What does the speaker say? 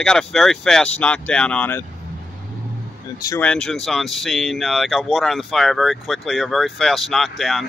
They got a very fast knockdown on it. And two engines on scene. They got water on the fire very quickly, a very fast knockdown.